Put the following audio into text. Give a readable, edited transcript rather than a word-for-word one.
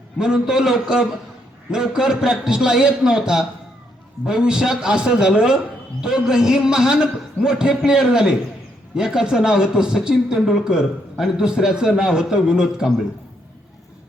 म्हणून तो लवकर लवकर प्रॅक्टिसला येत नव्हता. भविष्यात असं झालं, दोघही महान मोठे प्लेयर झाले. एकाचं नाव होतं सचिन तेंडुलकर आणि दुसऱ्याचं नाव होतं विनोद कांबळी.